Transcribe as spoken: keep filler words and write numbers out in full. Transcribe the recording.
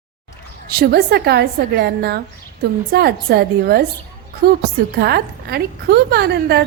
शुभ सकाळ सगळ्यांना. तुमचा आजचा दिवस खूप सुखात आणि खूप आनंदात.